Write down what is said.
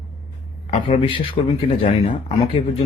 আপনারা বিশ্বাস করবেন কিনা জানি না, আমাকে এ পর্যন্ত।